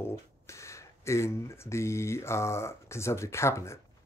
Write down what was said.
In the Conservative cabinet.